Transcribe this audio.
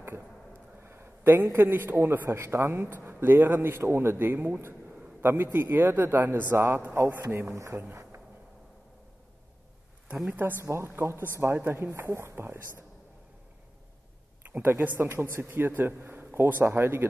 Denke nicht ohne Verstand, lehre nicht ohne Demut, damit die Erde deine Saat aufnehmen könne. Damit das Wort Gottes weiterhin fruchtbar ist. Und der gestern schon zitierte große Heilige